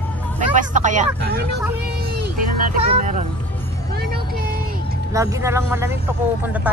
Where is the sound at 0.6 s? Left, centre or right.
Right.